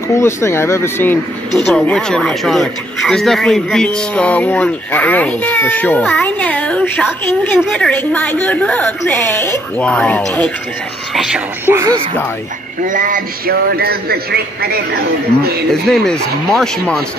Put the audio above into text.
Coolest thing I've ever seen for a witch animatronic. This definitely beats the one at Lowe's for sure. I know. Shocking considering my good looks, eh? Wow. All it takes is a special. Who's this guy? Blood sure does the trick for this old skin. His name is Marsh Monster.